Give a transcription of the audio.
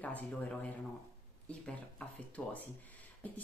Casi loro erano iper affettuosi e.